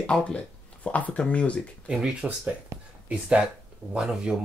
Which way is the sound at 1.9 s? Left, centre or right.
Centre.